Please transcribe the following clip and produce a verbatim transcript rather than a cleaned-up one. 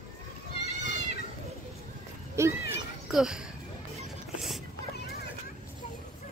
Iko.